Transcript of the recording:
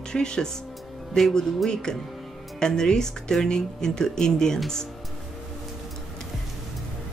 Nutritious, they would weaken and risk turning into Indians.